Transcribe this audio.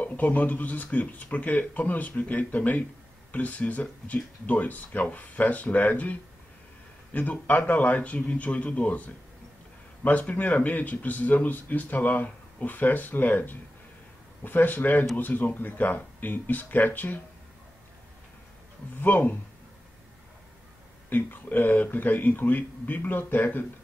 O comando dos scripts, porque, como eu expliquei, também precisa de dois, que é o FastLED e do Adalight 2812. Mas primeiramente precisamos instalar o FastLED. O FastLED, vocês vão clicar em Sketch, vão clicar em incluir biblioteca.